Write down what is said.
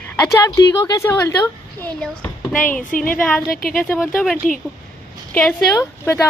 अच्छा आप ठीक हो कैसे बोलते हो? हेलो। नहीं, सीने पे हाथ रख के कैसे बोलते हो मैं ठीक हूँ? कैसे हो बताओ।